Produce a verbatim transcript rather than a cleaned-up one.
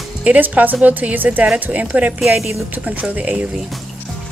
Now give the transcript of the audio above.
It is possible to use the data to input a P I D loop to control the A U V.